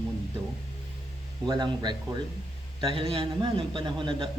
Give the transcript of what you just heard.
Mundo. Walang record. Dahil nga naman, nung panahon na